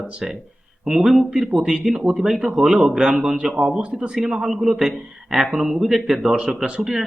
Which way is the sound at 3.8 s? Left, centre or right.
Right.